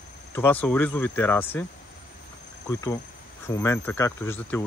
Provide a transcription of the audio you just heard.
Това са оризови тераси, които в момента, както виждате,